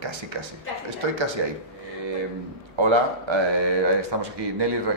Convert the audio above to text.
Casi, casi. Estoy casi ahí. Hola, estamos aquí, Nelly.